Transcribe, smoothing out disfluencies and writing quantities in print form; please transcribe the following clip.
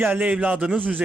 Engelli evladınız üzerinde.